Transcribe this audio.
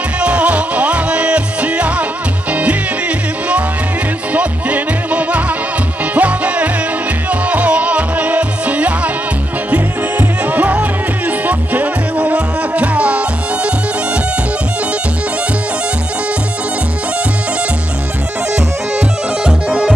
Alesija, ti mi broji stotine momaka. Falelio Alesija, ti mi broji stotine momaka.